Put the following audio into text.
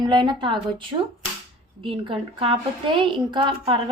అయినా తాగొచ్చు దీనికంటే. కాకపోతే ఇంకా.